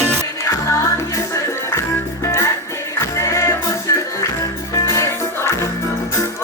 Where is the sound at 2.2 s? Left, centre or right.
Left.